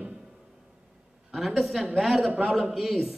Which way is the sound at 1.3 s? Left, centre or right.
Centre.